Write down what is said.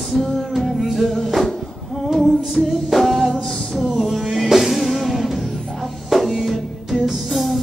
Surrender, haunted by the soul of you. I feel your distance.